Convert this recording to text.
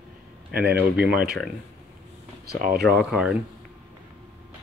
And then it would be my turn. So I'll draw a card.